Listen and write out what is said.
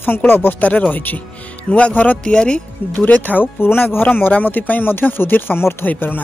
ସଂକୁଳ ଅବସ୍ଥାରେ ରହିଛି। ନୂଆ ଘର ତିଆରି ଦୂରେ ଥାଉ, ପୁରୁଣା ଘର ମରାମତି ପାଇଁ ମଧ୍ୟ ସୁଧୀର ସମର୍ଥ ହୋଇପାରୁନାହାନ୍ତି।